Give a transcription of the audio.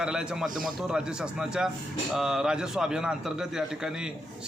कार्यालयाच्या माध्यमातून राज्य शासनाच्या राजस्व अभियानाअंतर्गत या ठिकाणी.